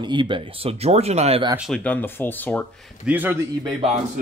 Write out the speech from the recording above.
eBay. So George and I have actually done the full sort. These are the eBay boxes.